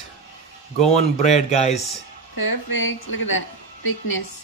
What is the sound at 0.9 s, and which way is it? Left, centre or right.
Speech, left.